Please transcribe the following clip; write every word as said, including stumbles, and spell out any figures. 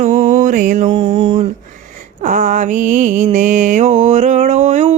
રે લોલ. આવીને ઓરડો.